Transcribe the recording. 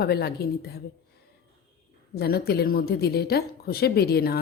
লাগিয়ে নিতে হবে, যেন তেলের মধ্যে দিলে এটা খসে বেরিয়ে না।